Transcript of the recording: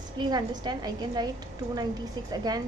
Please understand, I can write 296 again.